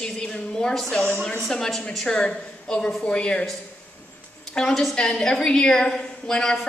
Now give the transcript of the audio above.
She's even more so and learned so much and matured over 4 years. And I'll just end. Every year when our